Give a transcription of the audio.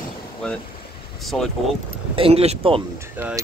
When it solid wall. English bond?